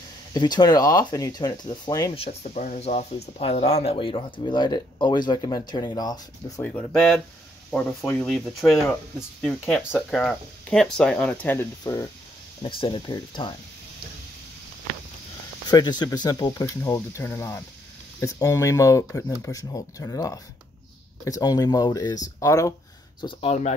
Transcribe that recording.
If you turn it off and you turn it to the flame, it shuts the burners off, leaves the pilot on. That way you don't have to relight it. Always recommend turning it off before you go to bed or before you leave the trailer, your campsite unattended for an extended period of time. Fridge is super simple, push and hold to turn it on. Its only mode, and then push and hold to turn it off. Its only mode is auto, so it's automatic.